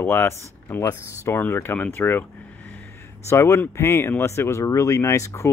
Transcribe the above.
less, unless storms are coming through. So I wouldn't paint unless it was a really nice, cool